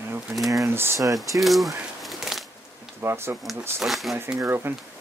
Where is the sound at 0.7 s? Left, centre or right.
Right.